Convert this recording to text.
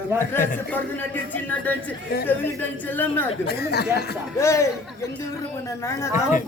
மெட்ராஸ் பரதநாட்டியம், சின்ன dance, Telugu dance எல்லாமே ஆடு. ஏய், எங்க விருப்பம் நாங்க.